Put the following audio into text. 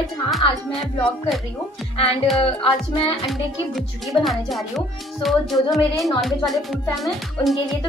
हाँ, आज मैं ब्लॉग कर रही हूँ एंड आज मैं अंडे की भुजड़ी बनाने जा रही हूँ। सो जो जो मेरे नॉनवेज वाले फूड फैम है उनके लिए तो।